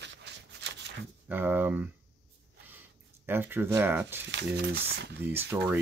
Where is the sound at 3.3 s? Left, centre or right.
Centre.